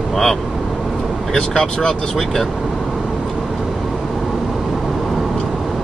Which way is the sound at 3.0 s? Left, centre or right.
Centre.